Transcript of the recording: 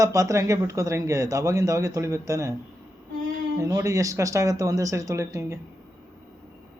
ಪಾತ್ರೆ ಹಂಗೆ ಬಿಟ್ಕೊಂಡ್ರೆ ಹೆಂಗೆ? ಅವಾಗಿಂದ ಅವಾಗೆ ತೊಳಿಬೇಕು ತಾನೆ? ನೋಡಿ, ಎಷ್ಟು ಕಷ್ಟ ಆಗುತ್ತೆ ಒಂದೇ ಸರಿ ತೊಳಿಯಕ್ಕೆ ನಿನಗೆ.